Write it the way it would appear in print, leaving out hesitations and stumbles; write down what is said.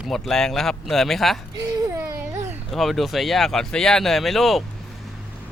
หมดแรงแล้วครับ เหนื่อยไหมคะ พอไปดูเฟย่าก่อนเฟย่าเหนื่อยไหมลูก?